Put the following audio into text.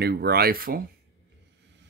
New rifle.